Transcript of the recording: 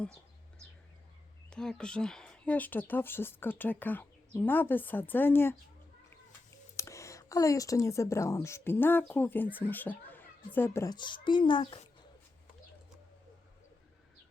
Także jeszcze to wszystko czeka na wysadzenie. Ale jeszcze nie zebrałam szpinaku, więc muszę zebrać szpinak.